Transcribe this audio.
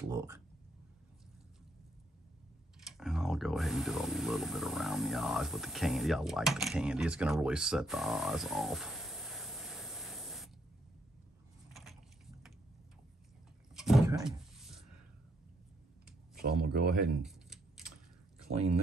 Look. And I'll go ahead and do a little bit around the eyes with the candy. I like the candy. It's going to really set the eyes off. Okay. So I'm going to go ahead and clean